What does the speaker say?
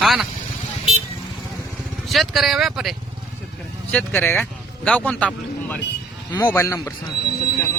हा ना, शेतकरी आहे, व्यापारी आहे? शेतकरी आहे का? गाव कोणतं आपलं? मोबाईल नंबर सांग.